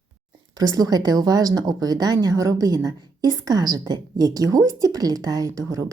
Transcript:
Прослухайте уважно оповідання Горобина і скажете, які гості прилітають до горобини.